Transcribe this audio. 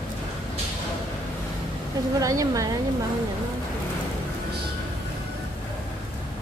Cái chúng đã nhưng mà.